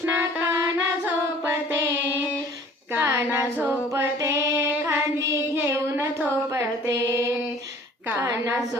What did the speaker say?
काना झोपते, काना झोपते, खांदी घेऊन थोपटते, काना.